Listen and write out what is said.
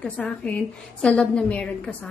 Ka sa akin, sa love na meron ka sa